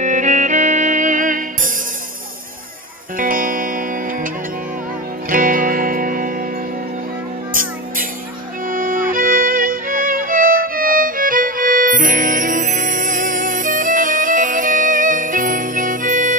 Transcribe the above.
(no speech)